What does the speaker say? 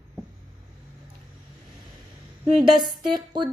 दस्ते।